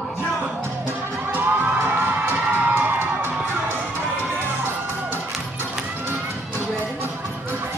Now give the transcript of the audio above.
You ready?